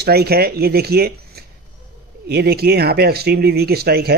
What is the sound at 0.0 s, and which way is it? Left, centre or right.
A man's voice, right.